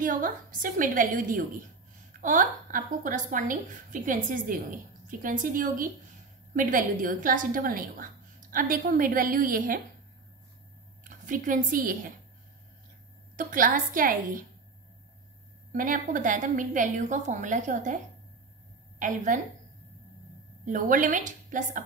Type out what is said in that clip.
दिया होगा, सिर्फ मिड वैल्यू दी होगी और आपको कोरस्पॉन्डिंग फ्रीक्वेंसीज दी होंगी, फ्रीक्वेंसी दी होगी, मिड वैल्यू दी होगी, क्लास इंटरवल नहीं होगा। अब देखो मिड वैल्यू ये है, फ्रीक्वेंसी ये है, तो क्लास क्या आएगी? मैंने आपको बताया था मिड वैल्यू का फॉर्मूला क्या होता है, L1 lower limit plus.